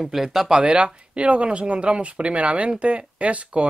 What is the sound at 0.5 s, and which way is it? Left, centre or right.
Speech, right.